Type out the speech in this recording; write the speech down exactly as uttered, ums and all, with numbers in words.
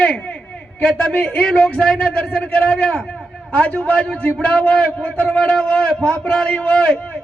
કે તમે એ લોકશાહીના દર્શન કરાવ્યા. આજુબાજુ જીબડા હોય, કોતરવાડા હોય, ફાફરાળી હોય.